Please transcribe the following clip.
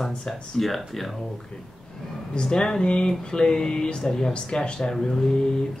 Sunsets. Yeah. Oh, okay. Is there any place that you have sketched that really